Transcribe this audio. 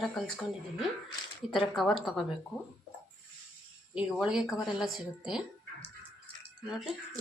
ಕಲಿಸ್ಕೊಂಡಿದ್ದೀನಿ. ಈ ಥರ ಕವರ್ ತೊಗೋಬೇಕು. ಈಗ ಹೋಳಿಗೆ ಕವರೆಲ್ಲ ಸಿಗುತ್ತೆ ನೋಡಿರಿ.